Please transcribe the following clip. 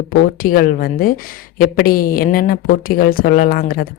போற்றிகள் வந்து எப்படி என்னென்ன போற்றிகள் சொல்லலாங்கிறத.